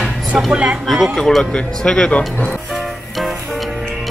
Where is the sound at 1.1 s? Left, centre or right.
Centre.